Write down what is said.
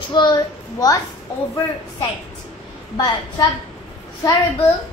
Was oversent by a terrible.